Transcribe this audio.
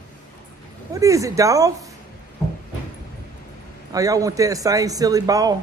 What is it, Dolph? Oh, y'all want that same silly ball?